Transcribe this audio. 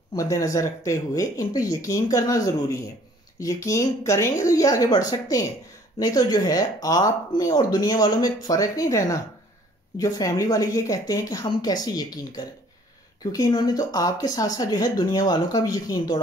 मद्देनज़र रखते हुए इन पे यकीन करना ज़रूरी है। यकीन करेंगे तो ये आगे बढ़ सकते हैं, नहीं तो जो है आप में और दुनिया वालों में फ़र्क नहीं रहना। जो फैमिली वाले ये कहते हैं कि हम कैसे यकीन करें, क्योंकि इन्होंने तो आपके साथ साथ जो है दुनिया वालों का भी यकीन तोड़ा।